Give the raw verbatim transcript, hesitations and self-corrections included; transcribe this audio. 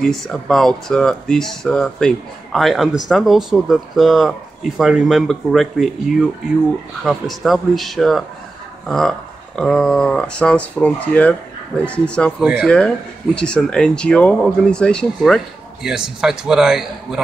Is about uh, this uh, thing. I understand also that, uh, if I remember correctly, you you have established uh, uh, uh, Sans Frontières, Médecins Sans Frontières, oh, yeah. which is an N G O organization, correct? Yes, in fact, what I what